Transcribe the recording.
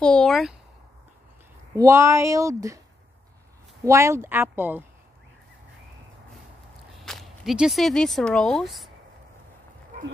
For wild apple. Did you see this rose?